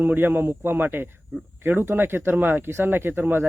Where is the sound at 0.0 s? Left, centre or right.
Right.